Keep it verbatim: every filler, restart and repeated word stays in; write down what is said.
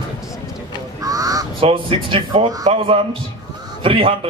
So sixty-four thousand three hundred.